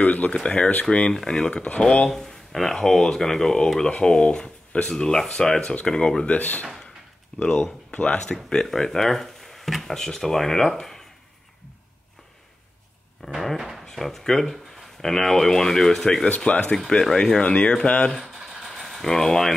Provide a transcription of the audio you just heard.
Is look at the hair screen and you look at the hole, and that hole is going to go over the hole. This is the left side, so it's going to go over this little plastic bit right there. That's just to line it up. All right, so that's good. And now what we want to do is take this plastic bit right here on the ear pad. We want to line